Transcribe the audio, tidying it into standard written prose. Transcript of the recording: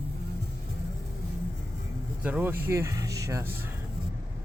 Трохи, сейчас.